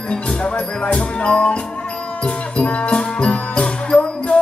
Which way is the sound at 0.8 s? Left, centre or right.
Left.